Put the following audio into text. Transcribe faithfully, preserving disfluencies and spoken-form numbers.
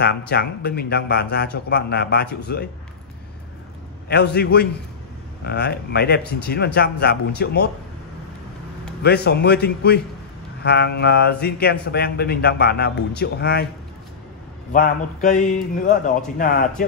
Xám trắng bên mình đang bán ra cho các bạn là ba triệu rưỡi. lờ giê Wing. Đấy, máy đẹp chín mươi chín phần trăm, giá bốn triệu mốt. vê sáu mươi ThinQ, hàng uh, zin Ken Sben bên mình đang bán là bốn triệu hai. Và một cây nữa đó chính là chiếc.